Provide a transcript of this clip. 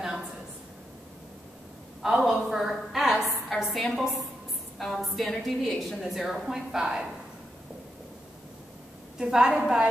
Ounces. All over S, our sample standard deviation, the 0.5, divided by